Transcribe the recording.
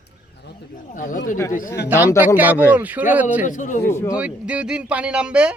দাম তো এখন বাড়বে। কেবল শুরু হচ্ছে, দুই দিন পানি নামবে।